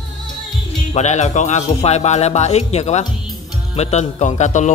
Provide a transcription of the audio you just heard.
Và đây là con Accuphase 303X nha các bác. Mới tinh, còn catalog.